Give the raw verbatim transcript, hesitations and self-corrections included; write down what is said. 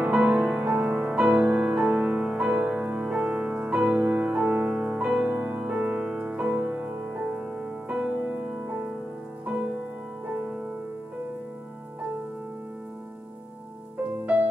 (no speech)